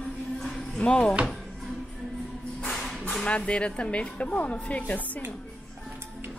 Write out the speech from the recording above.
Amor, de madeira também fica bom, não fica assim, ó?